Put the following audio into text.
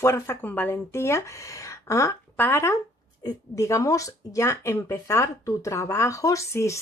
Fuerza, con valentía, para, digamos, ya empezar tu trabajo si